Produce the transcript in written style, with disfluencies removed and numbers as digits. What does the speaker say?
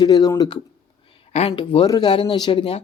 ചെയ്തുകൊണ്ട് നിൽക്കും. ആൻഡ് വേറൊരു കാര്യം എന്ന് വെച്ച് കഴിഞ്ഞാൽ.